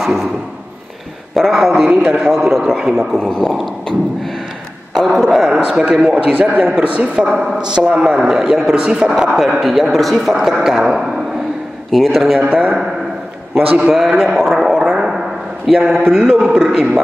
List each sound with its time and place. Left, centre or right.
0.0 s a sound: centre
1.3 s a man's voice: centre
3.2 s speech: centre
4.9 s a sound: centre
5.8 s speech: centre
7.3 s a man's voice: centre
9.4 s a man's voice: centre
12.4 s a man's voice: right
13.6 s a man's voice: centre
15.0 s a sound: centre
16.3 s a man's voice: centre